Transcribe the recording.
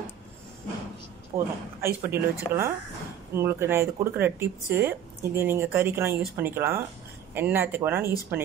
போதும். ஐஸ் பெட்டியில் வச்சுக்கலாம். உங்களுக்கு நான் இது கொடுக்குற டிப்ஸு, இது நீங்கள் கறிக்கெலாம் யூஸ் பண்ணிக்கலாம், என்னத்துக்கு வேணாலும் யூஸ் பண்ணி.